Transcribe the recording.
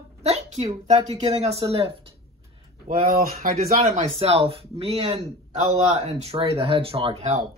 Thank you that you're giving us a lift. Well, I designed it myself. Me and Ella and Trey the Hedgehog helped.